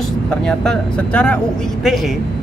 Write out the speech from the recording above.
Ternyata secara UU ITE.